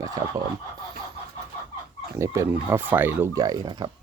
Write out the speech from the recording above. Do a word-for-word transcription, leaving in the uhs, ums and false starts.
นะครับผม อันนี้เป็นมะไฟลูกใหญ่นะครับ